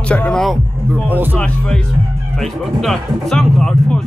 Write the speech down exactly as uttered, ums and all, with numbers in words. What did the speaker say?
Check them out. They're awesome. Slash face, Facebook, no, SoundCloud forward.